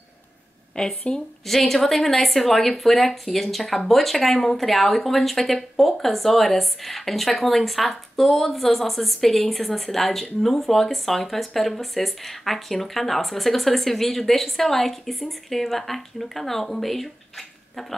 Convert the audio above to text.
É sim? Gente, eu vou terminar esse vlog por aqui. A gente acabou de chegar em Montreal e como a gente vai ter poucas horas, a gente vai condensar todas as nossas experiências na cidade num vlog só. Então eu espero vocês aqui no canal. Se você gostou desse vídeo, deixa o seu like e se inscreva aqui no canal. Um beijo, até a próxima.